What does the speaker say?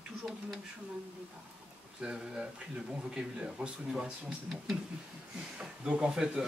Toujours du même chemin de départ. Vous avez appris le bon vocabulaire. Restructuration, c'est bon. Donc en fait,